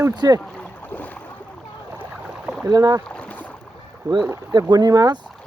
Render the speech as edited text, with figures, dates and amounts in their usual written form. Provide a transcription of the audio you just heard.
উঠছে এলে না, এটা গনি মাছ।